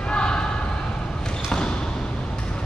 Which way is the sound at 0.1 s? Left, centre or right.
Left.